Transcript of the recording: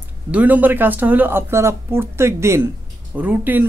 2 নম্বরের কাজটা হলো আপনারা প্রত্যেক দিন রুটিন।